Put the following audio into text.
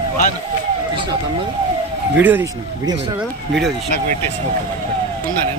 Video తీసిన, video తీసిన. నాకు పెట్టేసి. ఉందా?